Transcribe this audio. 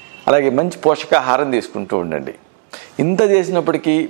అలాగే మంచి పోషకాహారం తీసుకుంటూ ఉండండి. ఇంత చేసినప్పటికీ